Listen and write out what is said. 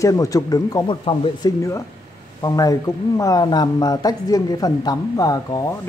Trên một trục đứng có một phòng vệ sinh nữa. Phòng này cũng làm tách riêng cái phần tắm và có.